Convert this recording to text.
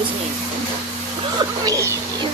Me.